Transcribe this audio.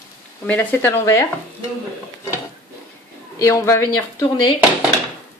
On met l'assiette à l'envers et on va venir tourner.